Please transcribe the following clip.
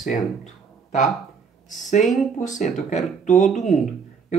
Tá? 100%, eu quero todo mundo. Eu